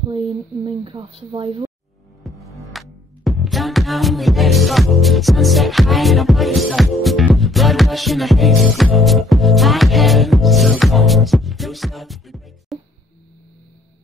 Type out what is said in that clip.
Playing Minecraft Survival. Downtown we let it go. Sunset high and our bodies low. Blood rush in the hazy glow. My hands, your bones. Loose up, we break.